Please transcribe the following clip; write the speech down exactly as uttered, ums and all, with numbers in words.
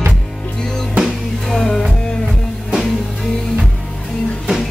You be her and you be, you.